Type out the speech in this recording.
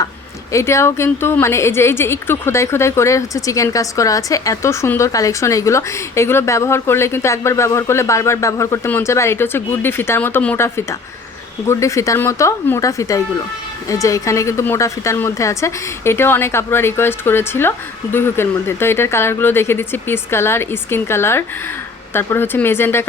এটাও কিন্তু মানে এই যে একটু খোদাই খোদাই করে হচ্ছে চিকেন কাজ করা আছে। এত সুন্দর কালেকশন এগুলো। এগুলো ব্যবহার করলে কিন্তু একবার ব্যবহার করলে বারবার ব্যবহার করতে মন চাইবে। আর এটা হচ্ছে গুড্ডি ফিতার মতো মোটা ফিতা, গুড্ডি ফিতার মতো মোটা ফিতা এগুলো। এই যে এখানে কিন্তু মোটা ফিতার মধ্যে আছে। এটাও অনেক আপুরা রিকোয়েস্ট করেছিল দুই হুকের মধ্যে। তো এটার কালারগুলো দেখে দিচ্ছি, piece colour, skin colour, তারপরে হচ্ছে মেজেন্টা।